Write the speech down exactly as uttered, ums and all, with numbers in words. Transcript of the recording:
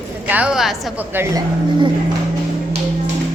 का हो असं पकडलंय?